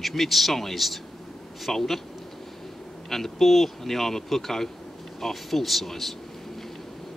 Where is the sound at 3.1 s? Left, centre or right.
Centre.